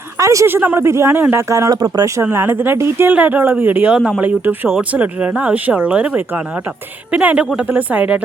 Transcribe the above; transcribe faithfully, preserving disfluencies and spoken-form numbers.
അതിനുശേഷം നമ്മൾ ബിരിയാണി ഉണ്ടാക്കാനുള്ള പ്രിപ്പറേഷനിലാണ്. ഇതിന്റെ ഡീറ്റെയിൽഡ് ആയിട്ടുള്ള വീഡിയോ നമ്മൾ യൂട്യൂബ് ഷോർട്സിൽ ഇട്ടിട്ടുണ്ട്. ആവശ്യമുള്ളവർ പോയി കാണുക കേട്ടോ. പിന്നെ അതിന്റെ കൂട്ടത്തിൽ സൈഡായിട്ട്.